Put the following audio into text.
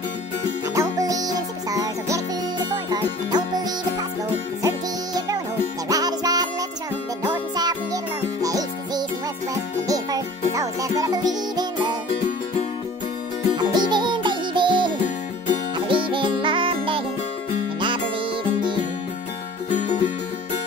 I don't believe in superstars, organic food, or foreign cars. I don't believe the price of gold, the certainty of growing old, that right is right and left is wrong, that north and south can get along, that east is east and west is west, and being first is always best. But I believe in love. I believe in babies. I believe in mom and dad, and I believe in you.